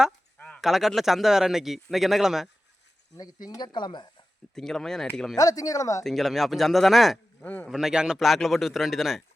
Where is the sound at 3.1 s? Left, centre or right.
Left.